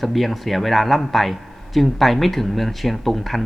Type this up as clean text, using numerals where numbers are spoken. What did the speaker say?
สเบียงเสียเวลาล่ำไป จึงไปไม่ถึงเมืองเชียงตุงทัน